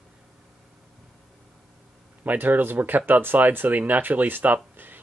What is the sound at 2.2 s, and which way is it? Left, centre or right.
Speech, right.